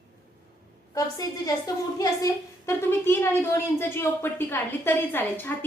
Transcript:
Cup size जर जास्त मोठी असेल तर तुम्ही 3 आणि 2 इंचाची योगपट्टी काढली तरी चालेल. छाती.